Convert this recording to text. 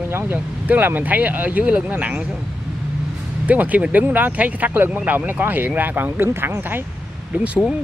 Nhón chân, tức là mình thấy ở dưới lưng nó nặng xuống. Tức là khi mình đứng đó thấy cái thắt lưng bắt đầu nó có hiện ra, còn đứng thẳng không thấy, đứng xuống.